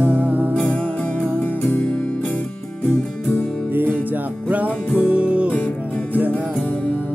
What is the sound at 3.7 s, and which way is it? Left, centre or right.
Music, right.